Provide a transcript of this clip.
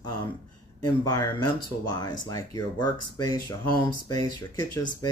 environmental wise, like your workspace, your home space, your kitchen space.